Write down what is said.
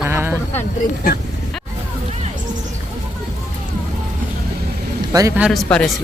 Ah. 400 na. Pare, halos pares.